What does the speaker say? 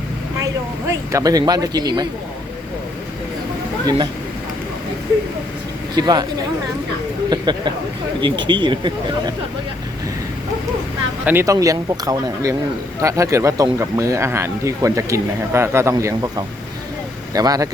ไมโลเฮ้ย กลับไปถึงบ้านจะกินอีกไหม กินไหมคิดว่า กินในห้องน้ำ กินขี้เลยอันนี้ต้องเลี้ยงพวกเขานะเลี้ยงถ้าเกิดว่าตรงกับมื้ออาหารที่ควรจะกินนะครับก็ต้องเลี้ยงพวกเขา แต่ว่าถ้า